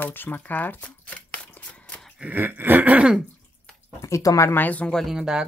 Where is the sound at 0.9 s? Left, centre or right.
Left.